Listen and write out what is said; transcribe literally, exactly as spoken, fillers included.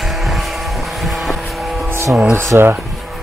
Someone's uh,